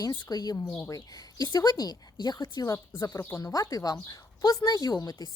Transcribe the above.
Української мови. І сьогодні я хотіла б запропонувати вам познайомитися.